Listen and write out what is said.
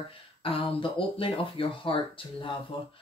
The opening of your heart to love.